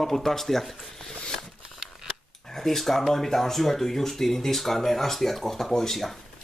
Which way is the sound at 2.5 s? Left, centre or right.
Centre.